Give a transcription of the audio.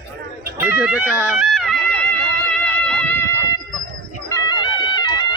જોજે ટકા.